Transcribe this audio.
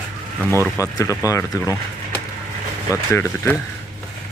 நம்ம ஒரு 10 டப்பா எடுத்துக்கிட்டோம். 10 எடுத்துகிட்டு.